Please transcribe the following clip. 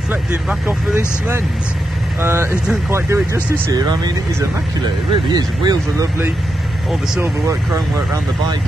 Reflecting back off of this lens. It doesn't quite do it justice here. I mean, it is immaculate, it really is. Wheels are lovely, all the silver work, chrome work around the bike.